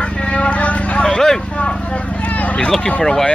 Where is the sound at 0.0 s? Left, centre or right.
Left.